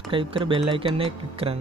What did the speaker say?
Subscribe කර bell icon එක click කරන්න.